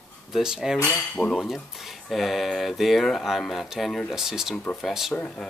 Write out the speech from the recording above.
This area, Bologna. There I'm a tenured assistant professor.